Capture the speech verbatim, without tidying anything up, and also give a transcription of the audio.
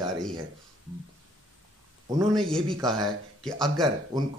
जा रही है। उन्होंने ये भी कहा है कि अगर उन।